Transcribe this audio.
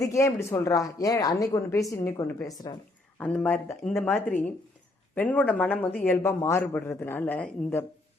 இதுக்கு ஏன் இப்படி சொல்கிறா, ஏன் அன்னைக்கு ஒன்று பேசி இன்னைக்கு ஒன்று பேசுகிறாரு, அந்த மாதிரி தான். இந்த மாதிரி பெண்களோட மனம் வந்து இயல்பாக மாறுபடுறதுனால இந்த